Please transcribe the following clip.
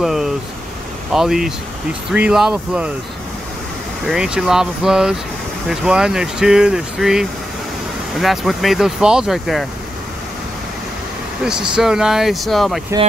Flows. All these three lava flows. They're ancient lava flows. There's one, there's two, there's three. And that's what made those falls right there. This is so nice. Oh, my camera.